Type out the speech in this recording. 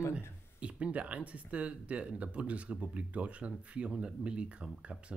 Ich bin der Einzige, der in der Bundesrepublik Deutschland 400 Milligramm Kapseln.